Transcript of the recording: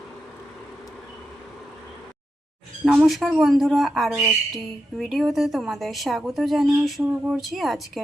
নমস্কার বন্ধুরা, আরও একটি ভিডিওতে তোমাদের স্বাগত জানিয়ে শুরু করছি আজকের।